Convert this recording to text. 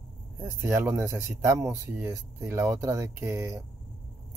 Ya lo necesitamos. Y la otra de que